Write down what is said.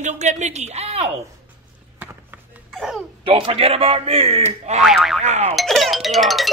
Go get Mickey. Ow! Don't forget about me. Ow, ow, ow.